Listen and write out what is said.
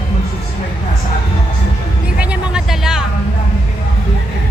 Mag-subscribe na sa ating mga social Ito yung kanyang mga dala. Para lagi kayo updated.